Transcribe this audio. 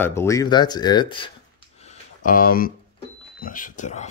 I believe that's it. I'm gonna shut that off.